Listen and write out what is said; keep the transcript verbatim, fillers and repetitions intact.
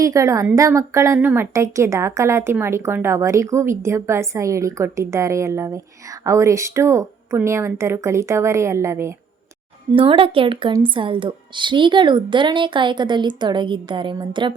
ಶ್ರೀಗಳು ಅಂಧ ಮಕ್ಕಳನ್ನು ಮಠಕ್ಕೆ ದಾಖಲಾತಿ ಮಾಡಿಕೊಂಡು ಅವರಿಗೂ ವಿದ್ಯಾಭ್ಯಾಸ ಹೇಳಿಕೊಟ್ಟಿದ್ದಾರೆ ಅಲ್ಲವೇ? ಅವರೆಷ್ಟು ಪುಣ್ಯವಂತರು, ಕಲಿತವರೇ ಅಲ್ಲವೇ? ನೋಡಕ್ಕೆ ಎರಡು ಕಣ್ಣು ಸಾಲದು. ಶ್ರೀಗಳು ಉದ್ಧರಣೆ ಕಾಯಕದಲ್ಲಿ ತೊಡಗಿದ್ದಾರೆ. ಮಂತ್ರ.